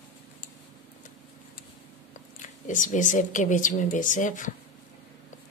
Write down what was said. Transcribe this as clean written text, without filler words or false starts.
इस B shape के बीच में बी शेप।